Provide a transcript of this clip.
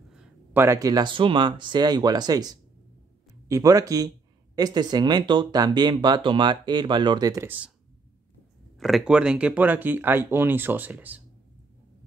para que la suma sea igual a 6. Y por aquí, este segmento también va a tomar el valor de 3. Recuerden que por aquí hay un isósceles.